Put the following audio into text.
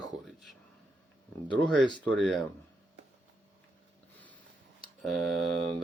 Ходить. Друга історія.